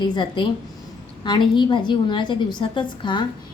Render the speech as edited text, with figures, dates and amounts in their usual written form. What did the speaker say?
जाते आणि ही भाजी उन्हाळ्याच्या दिवसातच खा.